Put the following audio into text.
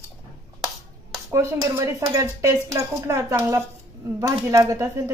कोशिंबीरमध्ये सगळ्यात टेस्टला कुठला चांगला भाजी लागत असेल तर.